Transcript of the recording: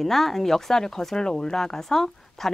아니면 역사를 거슬러 올라가서 다른